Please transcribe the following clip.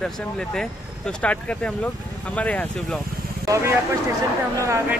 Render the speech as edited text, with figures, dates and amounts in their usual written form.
दर्शन लेते हैं। तो स्टार्ट करते हैं हम लोग हमारे यहाँ से ब्लॉग। तो अभी यहाँ पर स्टेशन पे हम लोग आ गए।